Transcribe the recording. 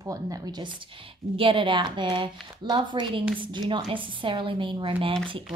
Important that we just get it out there. Love readings do not necessarily mean romantic.